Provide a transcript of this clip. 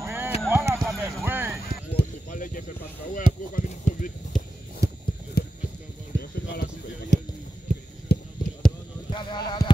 Voilà, sa bèl, wi. Sé pa lè ki fè pas-la. Wè, apré, ou ka vini two vit. Allez, allez, allez.